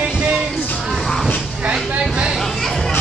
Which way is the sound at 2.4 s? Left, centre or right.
Centre.